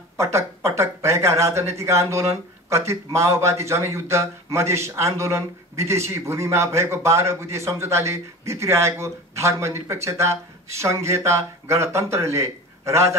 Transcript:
पटक पटक भएका राजनैतिक आन्दोलन, कथित माओवादी जनयुद्ध, मधेस आन्दोलन, विदेशी भूमिमा भएको 12 बुँदे सम्झौताले भित्र्याएको धर्मनिरपेक्षता, सङ्घीयता, गणतन्त्रले राजा।